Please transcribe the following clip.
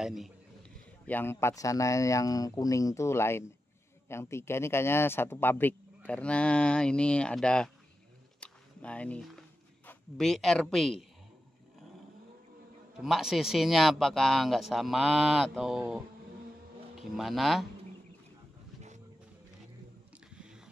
Ini. Yang 4 sana yang kuning itu lain. Yang 3 ini kayaknya satu pabrik karena ini ada, nah ini BRP. Cuma CC-nya apakah nggak sama atau gimana?